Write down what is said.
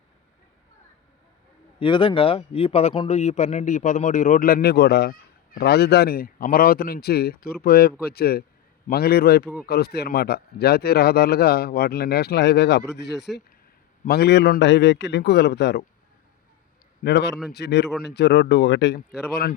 ఈ విధంగా ఈ 11, ఈ 12, ఈ 13 ఈ రోడ్లన్నీ కూడా రాజధాని అమరావతి నుంచి తూర్పు వైపుకి వచ్చే మంగళగిరి వైపుకు కలుస్తాయి అన్నమాట. జాతీయ రహదారులుగా వాటిని నేషనల్ హైవేగా అభివృద్ధి చేసి మంగళగిరిలో ఉండే హైవేకి లింకు కలుపుతారు. నిడమర్రు నుంచి నీరుకొండ నుంచి రోడ్డు ఒకటి, ఎర్రబాలెం.